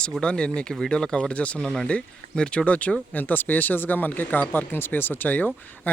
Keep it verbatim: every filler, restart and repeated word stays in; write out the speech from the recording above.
కూడా నేను మీకు వీడియోలో కవర్ చేస్తున్నానండి. మీరు చూడొచ్చు ఎంత స్పేషియస్గా మనకి car parking space వచ్చాయో.